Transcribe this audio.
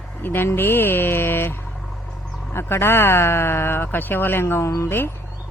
ఇదండి, అక్కడ ఒక శివలింగం ఉంది.